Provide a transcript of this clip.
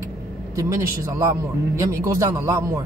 diminishes a lot more. You get me? It goes down a lot more.